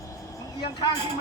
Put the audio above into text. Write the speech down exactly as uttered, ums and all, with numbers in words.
มึงเอียงข้างที่